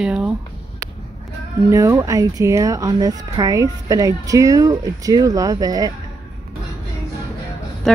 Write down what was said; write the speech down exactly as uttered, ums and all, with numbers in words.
No idea on this price, but I do, do love it.